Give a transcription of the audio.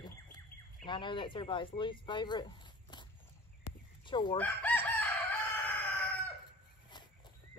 And I know that's everybody's least favorite chore.